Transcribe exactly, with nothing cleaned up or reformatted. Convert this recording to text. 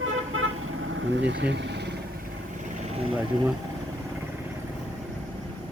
મંદિર છે બાજુમાં.